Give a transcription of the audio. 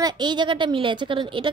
এই জায়গাটা মিলে আছে, কারণ এটা।